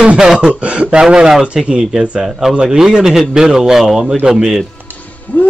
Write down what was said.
No, that one I was taking a guess at. I was like, you're gonna hit mid or low. I'm gonna go mid. Woo!